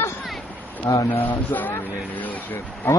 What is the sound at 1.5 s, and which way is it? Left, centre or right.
Speech, left.